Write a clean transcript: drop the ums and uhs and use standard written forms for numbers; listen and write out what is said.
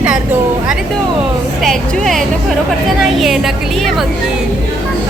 तो, अरे, तो स्टॅच्यू आहे, तो खरोखरचा नाहीये, नकली आहे मंकी.